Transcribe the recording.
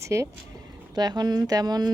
তো এখন তেমন।